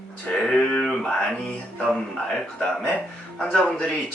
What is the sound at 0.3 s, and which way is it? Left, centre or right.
Speech, centre.